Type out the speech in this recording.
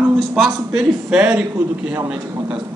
Num espaço periférico do que realmente acontece.